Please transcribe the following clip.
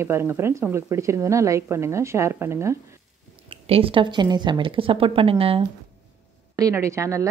பாருங்கள் ஃப்ரெண்ட்ஸ், உங்களுக்கு பிடிச்சிருந்ததுன்னா லைக் பண்ணுங்கள், ஷேர் பண்ணுங்கள். டேஸ்ட் ஆஃப் சென்னை சமையலுக்கு சப்போர்ட் பண்ணுங்கள். என்னுடைய சேனலில்.